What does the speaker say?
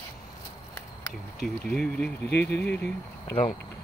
I don't.